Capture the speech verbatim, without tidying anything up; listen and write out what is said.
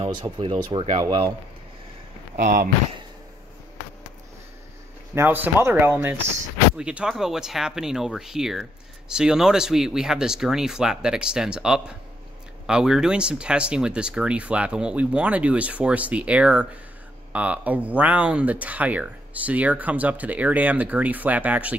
Those, hopefully those work out well. Um, now some other elements, we could talk about what's happening over here. So you'll notice we, we have this gurney flap that extends up. Uh, we were doing some testing with this gurney flap, and what we want to do is force the air uh, around the tire. So the air comes up to the air dam, the gurney flap actually